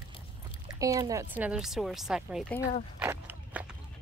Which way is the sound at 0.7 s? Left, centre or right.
Centre.